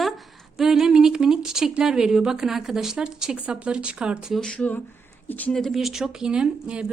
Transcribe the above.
Böyle minik minik çiçekler veriyor. Bakın arkadaşlar, çiçek sapları çıkartıyor. Şu içinde de birçok yine.